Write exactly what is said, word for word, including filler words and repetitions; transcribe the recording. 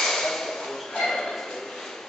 That's the portion.